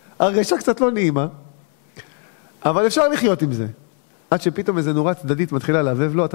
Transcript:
הרגשה קצת לא נעימה, אבל אפשר לחיות עם זה. עד שפתאום איזו נורה צדדית מתחילה להבהב לו, אתה